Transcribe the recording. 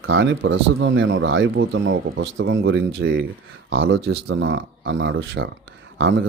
కానీ ప్రస్తుతం నేను రాయబోతున్న ఒక పుస్తకం గురించి ఆలోచిస్తున్నా అన్నాడు షా. ఆమెకు.